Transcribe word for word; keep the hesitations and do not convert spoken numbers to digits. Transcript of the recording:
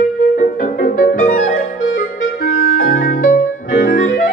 (no speech)